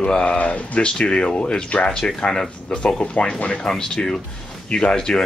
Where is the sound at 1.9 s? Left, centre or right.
Centre.